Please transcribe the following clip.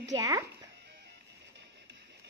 Gap.